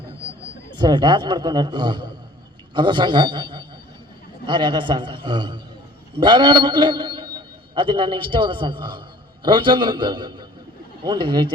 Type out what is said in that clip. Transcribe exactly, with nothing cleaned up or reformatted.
Sir, dance ಮಾಡ್ಕೊಂಡು ಆಡ್ತೀನಿ. ಅದ ಸಂಘ? ಹಾಂ ರೀ, ಅದ ಸಾಂಗ್. ಹಾಂ, ಬೇರೆ ಆಡ್ಬೇಕ್ಲೆ. ಅದು ನನ್ನ ಇಷ್ಟವಾದ ಸಾಂಗ್. ರವಿಚಂದ್ರ ಅಂತ. ಹ್ಞೂ ರೀ.